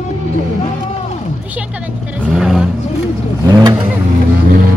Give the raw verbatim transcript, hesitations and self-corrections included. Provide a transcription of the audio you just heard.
Wisienka będzie teraz jechała.